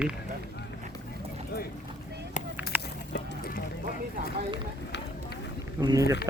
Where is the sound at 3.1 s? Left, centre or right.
Left.